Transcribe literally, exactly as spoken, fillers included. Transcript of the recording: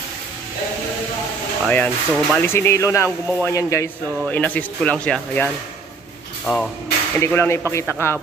Ayan. So bali si Nilo na ang gumawa niyan guys. So inassist ko lang siya. Ayan. Oh, hindi ko lang naipakita kahapon.